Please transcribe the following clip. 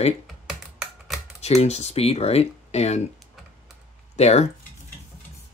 Right? Change the speed, right? And there.